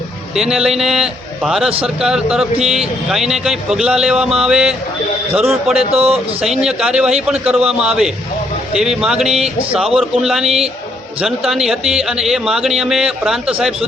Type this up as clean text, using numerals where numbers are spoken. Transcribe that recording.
તેને લઈને ભારત સરકાર તરફથી કાંઈ ને કંઈ પગલાં લેવામાં આવે, જરૂર પડે તો સૈન્ય કાર્યવાહી પણ કરવામાં આવે તેવી માગણી સાવરકુંડલાની જનતાની હતી અને એ માગણી અમે પ્રાંત સાહેબ સુધી.